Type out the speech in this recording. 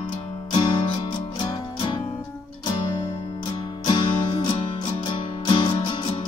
(no speech)